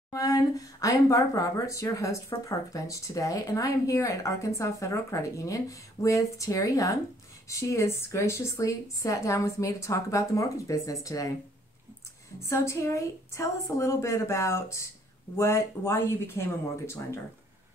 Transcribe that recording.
Everyone. I am Barb Roberts, your host for Parkbench today, and I am here at Arkansas Federal Credit Union with Terry Young. She has graciously sat down with me to talk about the mortgage business today. So Terry, tell us a little bit about why you became a mortgage lender.